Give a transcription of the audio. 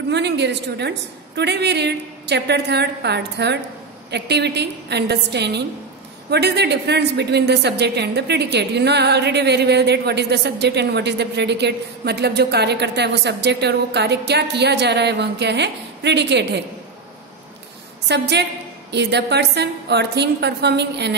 Good morning, dear students. Today we read chapter 3rd, part 3rd, activity understanding. What is the difference between the subject and the predicate? You know already very well that what is the subject and what is the predicate. मतलब जो कार्य करता है वो subject और वो कार्य क्या किया जा रहा है वह क्या है, predicate है। Subject is the person or thing performing an